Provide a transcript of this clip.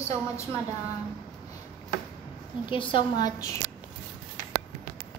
So much, madam. Thank you so much.